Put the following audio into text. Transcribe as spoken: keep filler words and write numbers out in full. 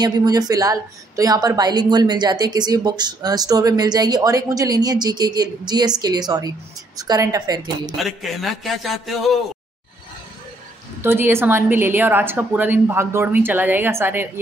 अभी मुझे फ़िलहाल, तो यहाँ पर बाइलिंगुअल मिल जाती है, किसी भी बुक स्टोर पे मिल जाएगी। और एक मुझे लेनी है जीके के, जीएस के लिए, sorry current affair के लिए। अरे कहना क्या चाहते हो? तो जी ये सामान भी ले लिया और आज का पूरा दिन भाग दौड़ में ही चला जाएगा सारे।